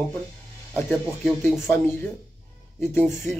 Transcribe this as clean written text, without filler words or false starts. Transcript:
Até porque eu tenho família e tenho filhos.